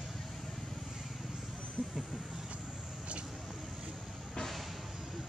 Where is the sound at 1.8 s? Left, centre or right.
Left.